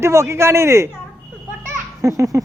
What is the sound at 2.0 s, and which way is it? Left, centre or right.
Baby laughter, right.